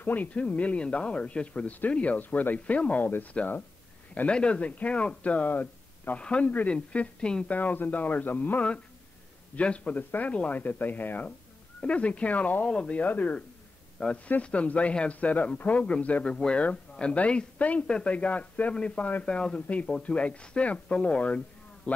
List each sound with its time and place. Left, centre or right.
0.0 s speech: left
4.1 s speech: centre
6.1 s a woman's voice: centre
7.5 s a woman's voice: left